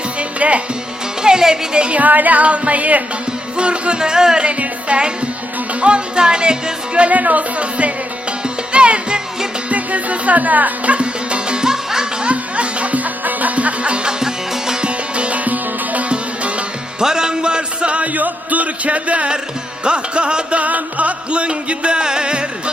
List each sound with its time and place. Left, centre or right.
0.2 s music: right
1.2 s music: centre
1.8 s music: right
3.6 s music: right
4.4 s music: right
7.0 s music: right
9.6 s music: right; by 12.0 s centre
12.2 s music: right; by 14.8 s centre
14.8 s music: right
15.4 s sitar: right
16.0 s music: right
17.0 s music: centre; by 19.3 s right
19.8 s music: right